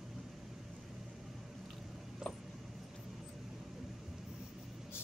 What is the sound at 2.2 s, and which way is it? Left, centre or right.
Vehicle, centre.